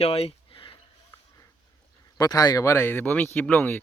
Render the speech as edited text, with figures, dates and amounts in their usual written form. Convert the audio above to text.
จ่อย บ่ถ่ายก็บ่ได้ สิบ่มีคลิปลงอีก